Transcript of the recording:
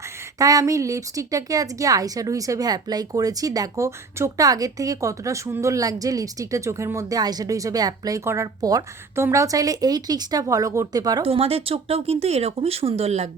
তাই আমি লিপস্টিকটাকে আজকে আইশ্যাডো হিসেবে অ্যাপ্লাই করেছি। দেখো চোখটা আগের থেকে কতটা সুন্দর লাগছে লিপস্টিকটা চোখের মধ্যে আইশ্যাডো হিসেবে অ্যাপ্লাই করার পর। তোমরাও চাইলে এই ট্রিক্সটা ফলো করতে পারো, তোমাদের চোখটাও কিন্তু এরকমই সুন্দর লাগবে।